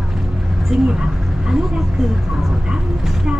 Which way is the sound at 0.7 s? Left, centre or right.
Centre.